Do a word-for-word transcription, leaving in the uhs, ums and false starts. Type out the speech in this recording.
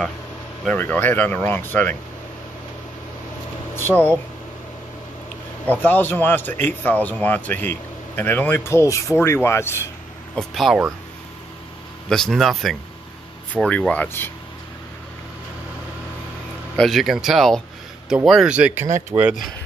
There we go. I had it on the wrong setting. So, a thousand watts to eight thousand watts of heat, and it only pulls forty watts of power. That's nothing, forty watts. As you can tell, the wires they connect with